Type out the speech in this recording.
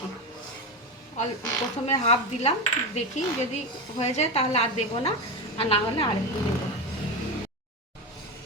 প্রথমে হাফ দিলাম, দেখি যদি হয়ে যায় তাহলে আর দেবো না, আর না হলে আর একটু দেবো।